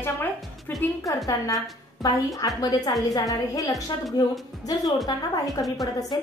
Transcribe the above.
त्याच्यामुळे फिटिंग करताना बाही आतमध्ये चालली जाणार आहे हे लक्षात घेऊन जर जोडताना बाही कमी पडत असेल.